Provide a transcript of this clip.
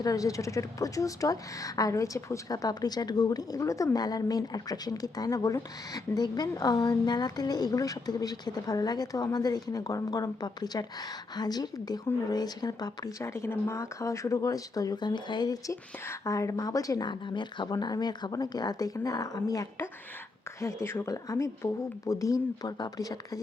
রয়েছে ছোটো ছোটো প্রচুর স্টল, আর রয়েছে ফুচকা, পাপড়ি চাট, ঘুগনি। এগুলো তো মেলার মেন অ্যাট্রাকশন, কি তাই না বলুন? দেখবেন মেলাতে এলে এগুলোই সবথেকে বেশি খেতে ভালো লাগে। তো আমাদের এখানে গরম গরম পাপড়ি চাট হাজির। দেখুন রয়েছে এখানে পাপড়ি চাট। এখানে মা খাওয়া শুরু করেছে, তোজোকে আমি খাইয়ে দিচ্ছি। আর মা বলছে না না আমি আর খাবো না, আমি আর খাবো না। আর এখানে আমি একটা খেতে শুরু করলাম। আমি বহু দিন পর পাপড়ি চাট খাচ্ছি।